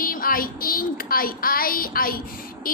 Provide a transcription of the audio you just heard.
I ink, I.